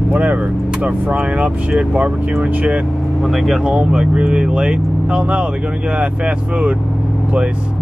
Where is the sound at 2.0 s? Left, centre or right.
Right.